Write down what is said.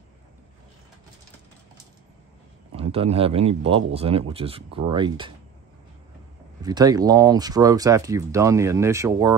It doesn't have any bubbles in it, which is great. If you take long strokes after you've done the initial work,